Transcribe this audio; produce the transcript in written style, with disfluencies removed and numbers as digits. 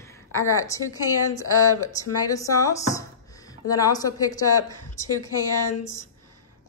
I got 2 cans of tomato sauce. And then I also picked up 2 cans